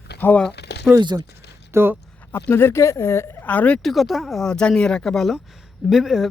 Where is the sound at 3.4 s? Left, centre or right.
Left.